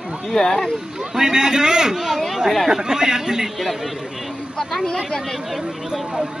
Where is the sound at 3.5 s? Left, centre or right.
Centre.